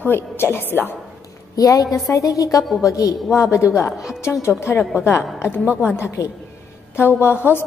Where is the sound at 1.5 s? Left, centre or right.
Left.